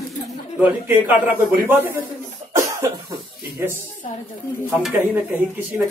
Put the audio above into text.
लो जी, cake काटना कोई बुरी बात है? कहते हैं यस, हम कहीं ना कहीं किसी न।